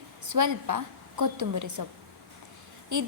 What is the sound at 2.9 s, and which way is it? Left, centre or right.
Speech, right.